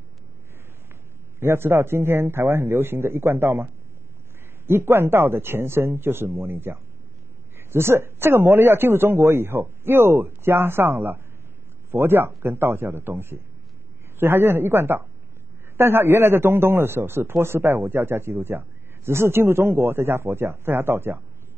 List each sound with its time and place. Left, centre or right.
1.4 s a man's voice: right